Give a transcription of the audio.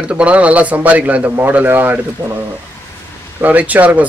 எடுத்து போனால் நல்லா சம்பாதிக்கலாம். இந்த மாடல் எல்லாம் எடுத்து போனால் ரிச்சாக இருக்கும்.